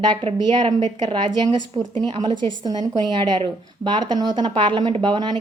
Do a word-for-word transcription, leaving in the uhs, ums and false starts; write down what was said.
Doctor BR Ambedkar రాజ్యాంగ స్ఫూర్తిని అమలు చేస్తుందని కొనియాడారు. భారత నూతన పార్లమెంట్ భవనానికి.